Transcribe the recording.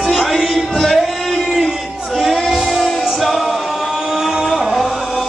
I play guitar.